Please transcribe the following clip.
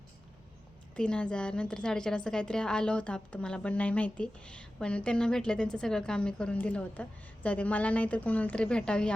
3000 नंतर 4.5 असं काहीतरी आलं होतं हप्ता, मला पण नाही माहिती. पण त्यांना भेटलं, त्यांचं सगळं काम मी करून दिलं होतं. जाऊ दे, मला नाही तर कोणाला तरी भेटावी.